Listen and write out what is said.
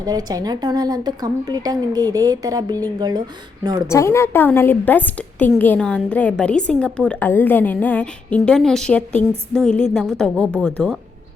ಆದರೆ ಚೈನಾ ಟೌನಲ್ಲಂತೂ ಕಂಪ್ಲೀಟಾಗಿ ನಿಮಗೆ ಇದೇ ಥರ ಬಿಲ್ಡಿಂಗ್ಗಳು ನೋಡ್ಬೋದು. ಚೈನಾ ಟೌನಲ್ಲಿ ಬೆಸ್ಟ್ ಥಿಂಗ್ ಏನು ಅಂದರೆ, ಬರೀ ಸಿಂಗಪೂರ್ ಅಲ್ಲದೇನೆ ಇಂಡೋನೇಷ್ಯಾ ಥಿಂಗ್ಸ್ನು ಇಲ್ಲಿ ನಾವು ತೊಗೋಬೋದು.